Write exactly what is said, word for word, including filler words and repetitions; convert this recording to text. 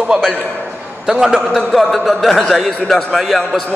Buat balik. Tengah duk bertengkar tuan-tuan, saya sudah semayang apa semua.